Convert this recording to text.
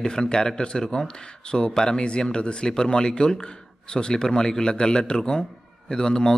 Different characters இருக்கும். So பரமீசியம்ன்றது slipper molecule. So slipper மாலிக்யூலில் கல்லட் இருக்கும். இது வந்து மவுத்.